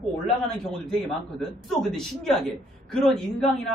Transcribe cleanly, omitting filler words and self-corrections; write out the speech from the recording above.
올라가는 경우들이 되게 많거든. 또 근데 신기하게 그런 인강이나